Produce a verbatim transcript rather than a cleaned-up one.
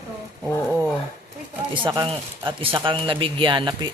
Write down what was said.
Oo. At isa kang at isa kang nabigyan, napi,